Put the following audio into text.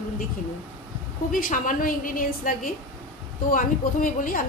দেখিনি, খুবই সামান্য ইনগ্রিডিয়েন্টস লাগে। তো আমি প্রথমে বলি, আমি